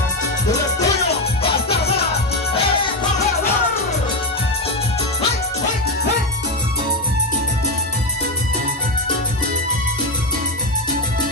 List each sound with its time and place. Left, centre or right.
0.5 s music: centre